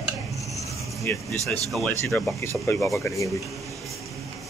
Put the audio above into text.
ये जैसा इसका हुआ इसी तरह बाकी सबका भी बाबा करेंगे अभी।